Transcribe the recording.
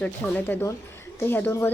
ठेवल्या त्या दोन. तर ह्या दोन.